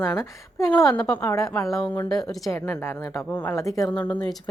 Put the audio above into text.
അപ്പോൾ ഞങ്ങൾ വന്നപ്പം അവിടെ വള്ളവും കൊണ്ട് ഒരു ചേട്ടനുണ്ടായിരുന്നു കേട്ടോ. അപ്പോൾ വള്ളത്തിൽ കയറുന്നുണ്ടെന്ന് ചോദിച്ചപ്പോൾ.